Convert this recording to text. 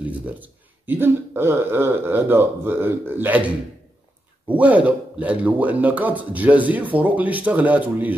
اللي تدارت. إذا هذا العدل، هو هذا العدل، هو انك تجازي الفرق اللي اشتغلات واللي.